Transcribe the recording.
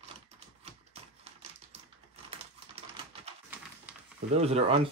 For those that are